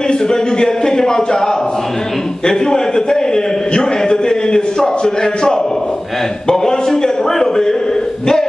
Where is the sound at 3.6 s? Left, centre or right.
Left.